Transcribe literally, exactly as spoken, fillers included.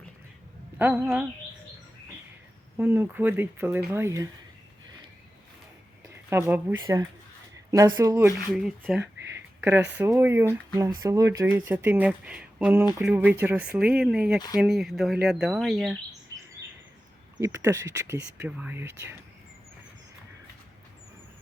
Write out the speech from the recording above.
Ага. Онук ходить, поливає, а бабуся насолоджується красою, насолоджується тим, як онук любить рослини, як він їх доглядає. І пташечки співають.